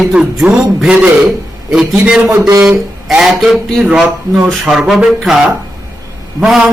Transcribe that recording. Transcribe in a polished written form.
কিন্তু যুগ ভেদে এই তিনের মধ্যে এক একটি রত্ন সর্বাপেক্ষা।